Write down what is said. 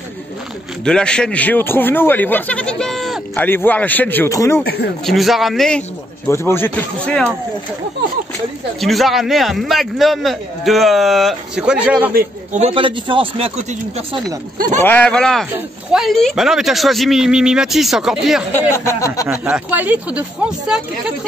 De la chaîne Géo Trouve-nous, allez voir. Allez voir la chaîne Géo Trouve-nous qui nous a ramené. Bon, t'es pas obligé de te pousser, hein. Qui nous a ramené un magnum de. C'est quoi déjà la marque? Mais on voit pas la différence, mais à côté d'une personne là. Ouais, voilà. 3 litres. Bah non, mais t'as choisi Mimie Mathy, c'est encore pire. 3 litres de Fronsac.